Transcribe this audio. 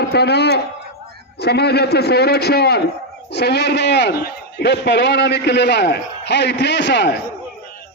अर्थानं समाजाचं संरक्षण, संवर्धन हे पलवानाने केलेलं आहे. हा इतिहास आहे.